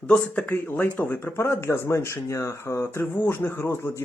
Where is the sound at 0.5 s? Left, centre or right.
Left.